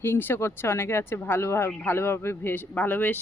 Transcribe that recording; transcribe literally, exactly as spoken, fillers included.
হিংসা করছে, অনেকে আছে ভালো ভালোভাবে ভালোবেসে।